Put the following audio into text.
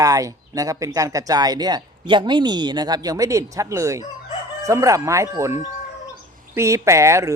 ายนะครับเป็นการกระจายเนี่ยยังไม่มีนะครับยังไม่เด่นชัดเลย สำหรับไม้ผล ปีแปรหรือ